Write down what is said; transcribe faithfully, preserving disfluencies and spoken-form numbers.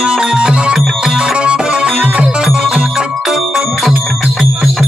(no speech)